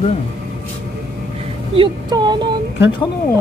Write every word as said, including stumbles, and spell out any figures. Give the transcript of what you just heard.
육천 원. 괜찮아.